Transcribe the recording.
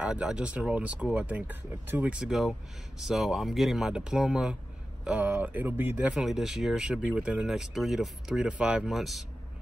I just enrolled in school, I think, like 2 weeks ago. So I'm getting my diploma. It'll be definitely this year. Should be within the next 3 to 5 months.